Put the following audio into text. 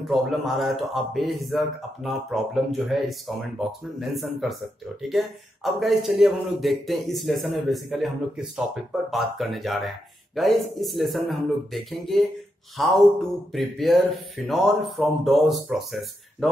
Problem आ रहा है तो आप बेहिचक अपना प्रॉब्लम जो है इस कमेंट बॉक्स में मेंशन कर सकते हो, ठीक है। अब गाइस चलिए अब हम लोग देखते हैं इस लेसन में बेसिकली हम लोग किस टॉपिक पर बात करने जा रहे हैं। गाइस इस लेसन में हम लोग देखेंगे how to prepare phenol from Dow's process.